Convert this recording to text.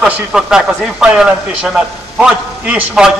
Elutasították az én feljelentésemet, vagy és vagy.